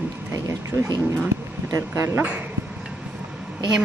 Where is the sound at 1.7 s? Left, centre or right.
Right.